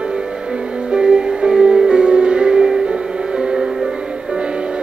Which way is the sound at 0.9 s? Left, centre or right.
Right.